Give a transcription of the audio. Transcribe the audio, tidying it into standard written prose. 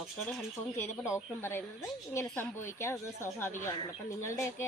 ഡോക്ടറോട് കൺഫേം ചെയ്തപ്പോൾ ഡോക്ടറും പറയുന്നത് ഇങ്ങനെ സംഭവിക്കാം, അത് സ്വാഭാവികമാണ്. അപ്പം നിങ്ങളുടെയൊക്കെ